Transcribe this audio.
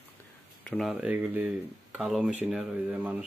Toner, এইগুলি কালো মেশিনের, ওই যে মানুষ।